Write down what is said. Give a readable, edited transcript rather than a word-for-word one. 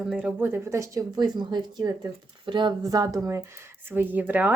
Роботи, про те, щоб ви змогли втілити в задуми свої в реальність.